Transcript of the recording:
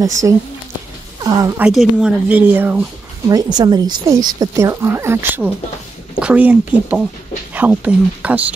See, I didn't want a video right in somebody's face, but there are actual Korean people helping customers.